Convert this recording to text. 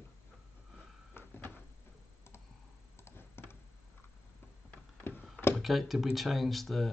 Okay, did we change the